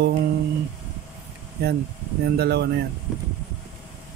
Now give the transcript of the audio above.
Yan, yung dalawa na yan.